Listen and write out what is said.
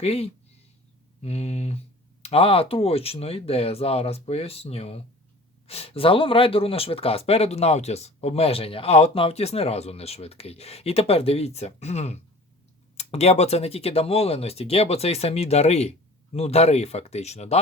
А, точно, йде, зараз поясню. Загалом Райдо руна швидка. Спереду Наутіс, обмеження. А от Наутіс ні разу не швидкий. І тепер дивіться. Гебо — це не тільки домовленості, Гебо — це й самі дари. Ну, дари фактично. Да?